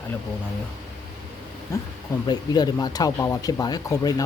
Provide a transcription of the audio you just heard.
အဲ့လိုပုံစံမျိုးနော်ခွန် brake ပြီးတော့ဒီမှာအထောက် power ဖြစ်ပါတယ်ခွန် brake။